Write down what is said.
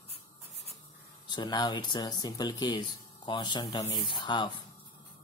So now it's a simple case, constant term is half.